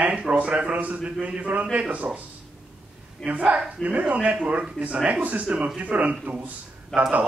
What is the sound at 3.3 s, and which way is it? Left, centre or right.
Speech, right.